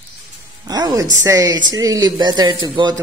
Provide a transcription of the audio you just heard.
I would say it's really better to go to